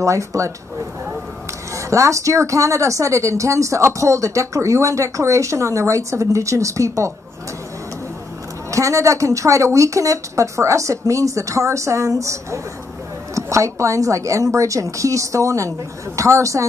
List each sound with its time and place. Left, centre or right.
0.0 s a woman's voice: right
1.8 s a woman's voice: right
8.6 s a woman's voice: right